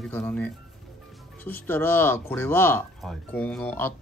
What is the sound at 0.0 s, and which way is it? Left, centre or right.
Speech, centre.